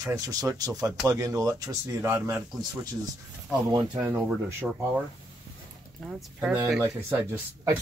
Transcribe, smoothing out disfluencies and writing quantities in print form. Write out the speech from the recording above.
Transfer switch, so if I plug into electricity, it automatically switches all the 110 over to shore power. That's perfect. And then, like I said, just